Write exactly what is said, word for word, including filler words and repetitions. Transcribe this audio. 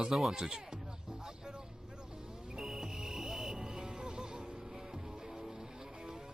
Dołączyć.